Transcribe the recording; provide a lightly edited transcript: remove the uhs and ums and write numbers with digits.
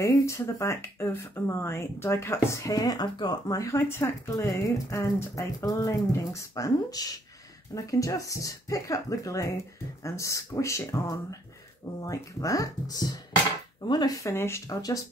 To the back of my die cuts here, I've got my High-Tack glue and a blending sponge, and I can just pick up the glue and squish it on like that. And when I've finished, I'll just